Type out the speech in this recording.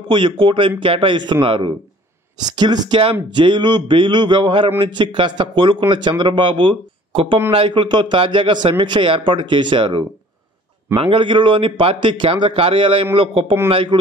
ఎక్కువ time కేటాయిస్తున్నారు. Skill scam, jail, bail వ్యవహారం నుంచి కాస్త కోలుకున్న చంద్రబాబు కుప్పం నాయకులతో తాజాగా సమీక్ష ఏర్పాటు చేశారు. మంగళగిరిలోని పార్టీ కేంద్ర కార్యాలయంలో కుప్పం నాయకులు.